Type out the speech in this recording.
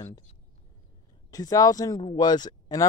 2000 was, and